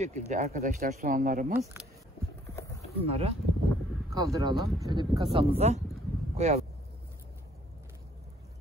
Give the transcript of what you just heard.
Bu şekilde arkadaşlar soğanlarımız. Bunları kaldıralım. Şöyle bir kasamıza koyalım.